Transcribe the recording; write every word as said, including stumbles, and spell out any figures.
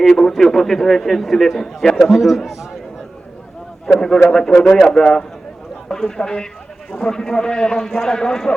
এই মুহূর্তে উপস্থিত হয়েছেন সিলেট শফিকুর শফিকুর রহমান চৌধুরী। আমরা উপস্থিত হবে এবং যারা দর্শক।